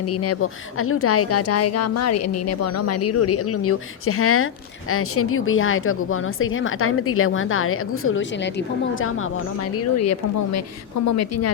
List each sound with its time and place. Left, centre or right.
0.0 s speech: left